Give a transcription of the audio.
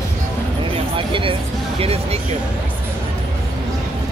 Mi mamá quiere sneakers.